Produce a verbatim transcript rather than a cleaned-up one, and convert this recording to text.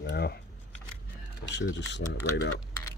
Now, it should just slide right out.